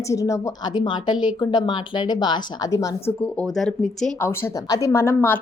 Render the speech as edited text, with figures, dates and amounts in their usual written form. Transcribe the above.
చిరునవ్వు అది మాటలు లేకుండా మాట్లాడే భాష. అది మనసుకు ఓదార్పునిచ్చే ఔషధం. అది మనం.